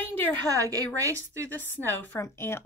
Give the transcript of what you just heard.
Reindeer Hug, A Race Through the Snow from Aunt